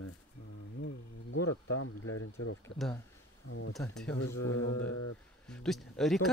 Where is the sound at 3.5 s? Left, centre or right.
Left.